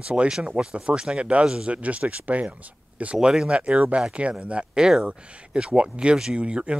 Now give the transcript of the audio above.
Insulation, what's the first thing it does is it just expands. It's letting that air back in, and that air is what gives you your